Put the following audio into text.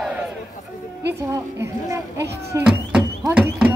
以上、FMFC 本日の。